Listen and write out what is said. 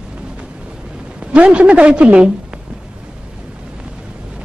James ഒന്ന് കഴിച്ചില്ലേ?